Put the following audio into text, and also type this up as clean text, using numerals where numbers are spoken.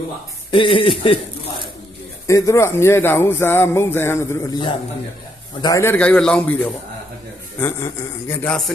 အေးအေးအေးသူတို့ကအမြဲတာဟိုစားမုံဆိုင်ရမယ်သူတို့အလီရပြီဒါလည်းတကယ်ပဲလောင်းပြီးတယ်ပေါ့။အင်းအင်းကဲဒါ။